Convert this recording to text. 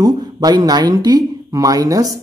By 90 minus.